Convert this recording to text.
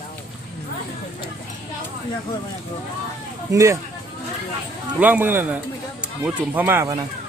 เนี่ย ลองมึงนั่นน่ะหมูจุ่มพม่าพะนะ